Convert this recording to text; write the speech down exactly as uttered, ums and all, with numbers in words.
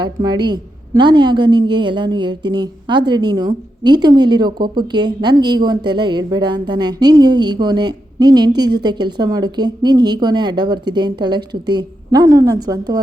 Start ಮಾಡಿ, ನಾನೇ ಆಗ ನಿನಗೆ ಎಲ್ಲನೂ ಹೇಳ್ತೀನಿ, ಆದರೆ ನೀನು ನೀತು ಮೇಲಿರೋ ಕೋಪಕ್ಕೆ ನನಗೆ ಈಗೋ ಅಂತೆಲ್ಲ ಹೇಳ್ಬೇಡ ಅಂತಾನೆ. ನಿನಗೆ ಈಗೋನೆ, ನೀನು ಹೆಂಡತಿ ಜೊತೆ ಕೆಲಸ ಮಾಡೋಕ್ಕೆ ನೀನು ಈಗೋನೆ ಅಡ್ಡ ಬರ್ತಿದ್ದೆ ಅಂತಾಳೆ ಶ್ರುತಿ. ನಾನು ನನ್ನ ಸ್ವಂತವಾಗಿ.